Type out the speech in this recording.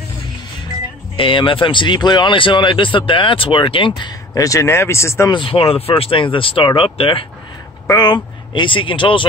AM, FM, CD player, Onyx, and all that good stuff. That's working. There's your Navi system. It's one of the first things that start up there. Boom. AC controls.